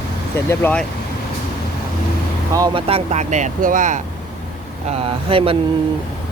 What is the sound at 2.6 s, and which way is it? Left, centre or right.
Speech, centre.